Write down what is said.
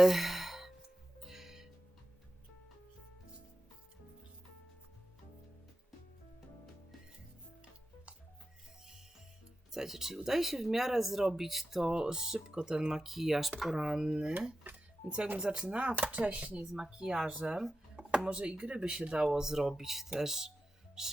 Słuchajcie, czyli udaje się w miarę zrobić to szybko, ten makijaż poranny. Więc jakbym zaczynała wcześniej z makijażem, to może i gry by się dało zrobić też.